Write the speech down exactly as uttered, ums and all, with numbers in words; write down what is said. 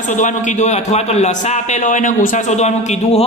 શોધવાનું કીધું હોય અથવા તો લસા આપેલો હોય અને ગુસા શોધવાનું કીધું.